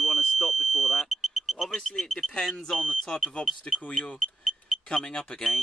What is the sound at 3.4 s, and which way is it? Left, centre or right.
Speech, left.